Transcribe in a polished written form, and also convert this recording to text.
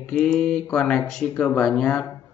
Koneksi ke banyak.